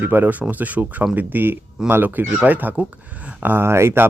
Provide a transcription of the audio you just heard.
পরিবারেও সমস্ত সুখ সমৃদ্ধি মা লক্ষ্মীর কৃপায় থাকুক। এই।